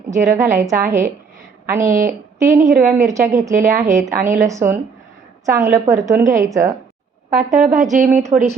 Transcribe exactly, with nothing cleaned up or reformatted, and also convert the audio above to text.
जिरं घालायचं आहे आणि तीन हिरव्या मिरच्या घेतलेल्या आहेत आणि लसूण चांगलं परतून घ्यायचं. पातळ भाजी मी थोडीशी.